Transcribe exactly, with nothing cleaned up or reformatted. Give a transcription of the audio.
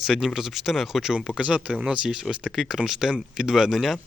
Це Дніпрозапчастина, хочу вам показати. У нас є ось такий кронштейн відведення.